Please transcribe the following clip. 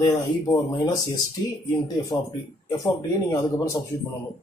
E power minus st into f of t. F of டியை நீங்கள் அதுக்கப்புறம் substitute பண்ணணும்.